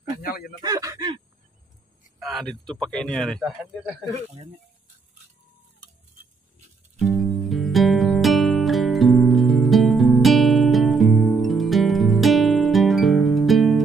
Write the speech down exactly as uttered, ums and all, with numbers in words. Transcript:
Kenyal gitu. Nah, ditutup pakai ini ya nih.